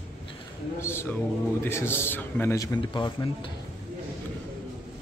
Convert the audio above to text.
So this is management department.